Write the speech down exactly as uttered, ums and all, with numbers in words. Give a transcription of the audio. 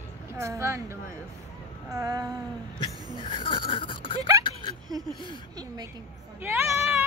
It's fun to move. Uh, you're making fun. Yeah!